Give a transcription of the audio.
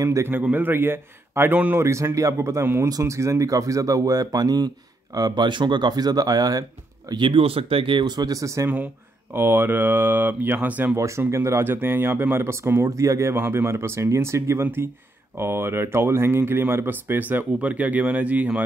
देखने को मिल रही है। I don't know, recently आपको पता है मानसून सीज़न भी काफ़ी ज़्यादा हुआ है, पानी बारिशों का काफ़ी ज़्यादा आया है, ये भी हो सकता है कि उस वजह से सेम हो। और यहाँ से हम वॉशरूम के अंदर आ जाते हैं। यहाँ पे हमारे पास कमोड दिया गया है, वहाँ पे हमारे पास Indian seat given थी और टॉवल हैंगिंग के लिए हमारे पास स्पेस है। ऊपर क्या गिवन है जी, हमारे।